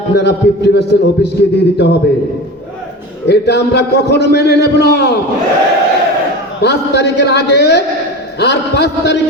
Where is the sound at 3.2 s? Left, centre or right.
Left.